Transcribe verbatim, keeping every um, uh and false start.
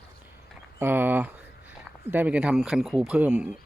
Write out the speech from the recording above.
เอ่อ ได้มีการทำคันคูเพิ่ม